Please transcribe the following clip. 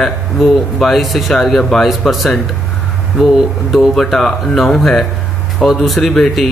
वो 22.22%, वो 2/9 है और दूसरी बेटी।